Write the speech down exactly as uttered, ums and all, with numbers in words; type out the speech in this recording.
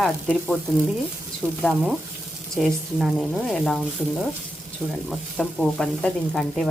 అద్దరిపోతుంది. చూద్దాము, చేస్తున్నా నేను ఎలా ఉంటుందో చూడండి. మొత్తం పోపు అంతా దీనికి అంటే.